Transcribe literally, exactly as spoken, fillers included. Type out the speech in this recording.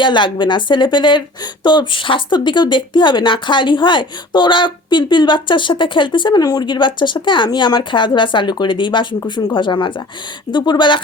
লাগবে না। ছেলেপেলের তো স্বাস্থ্যের দিকেও দেখতে হবে, না খালি হয়। তো ওরা পিলপিল বাচ্চার সাথে খেলতেছে, মানে মুরগির বাচ্চার সাথে, আমি আমার খেলাধুলা চালু করে দিই, বাসন কুসন ঘষা মাজা। দুপুরবেলা।